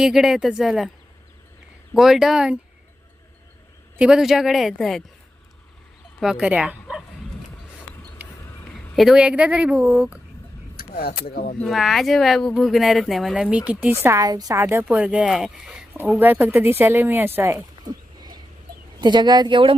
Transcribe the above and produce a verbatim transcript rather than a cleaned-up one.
इकडे येतात, चला. गोल्डन, ती पण तुझ्याकडे येत आहेत बकऱ्या. हे तू एकदा तरी भूक. असलं काम. माझे बाबू भुगणारच नाही मला. मी किती सा साधं पोरग आहे, उगा फक्त दिसायला मी असं आहे. त्याच्या गळ्यात एवढं.